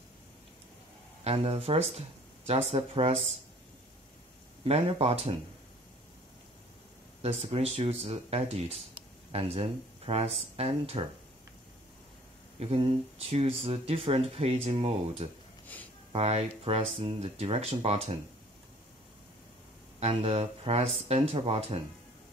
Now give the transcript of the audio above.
And first, just press menu button. The screen shows edit, and then press enter. You can choose different paging mode by pressing the direction button and press enter button.